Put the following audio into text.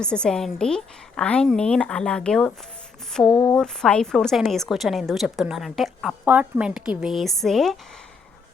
చూసేసేయండి. అండ్ నేను అలాగే 4-5 ఫ్లోర్స్ అయినా వేసుకోవచ్చు అని ఎందుకు చెప్తున్నానంటే, అపార్ట్మెంట్కి వేసే.